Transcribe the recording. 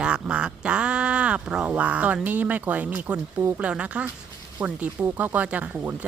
ากมากจ้า เพราะว่าตอนนี้ไม่ค่อยมีคนปลูกแล้วนะคะ คนที่ปลูกเขาก็จะโขน